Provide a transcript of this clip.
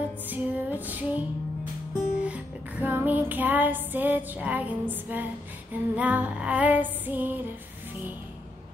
To a tree, but Chromie casted dragon's breath, and now I see defeat.